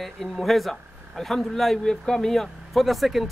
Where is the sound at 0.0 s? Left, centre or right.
Centre.